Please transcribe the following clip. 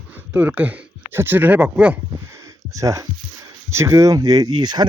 또 이렇게 채취를 해봤고요. 자, 지금 이 산에.